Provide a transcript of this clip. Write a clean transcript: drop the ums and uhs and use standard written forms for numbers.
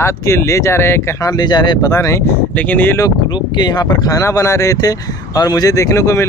के ले जा रहे हैं, कहाँ ले जा रहे हैं पता नहीं, लेकिन ये लोग रुक के यहाँ पर खाना बना रहे थे और मुझे देखने को मिल।